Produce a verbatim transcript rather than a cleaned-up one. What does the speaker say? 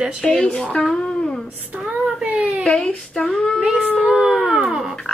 Pedestrian walk. Stop. Stop it. Babe, stop. Babe, stop.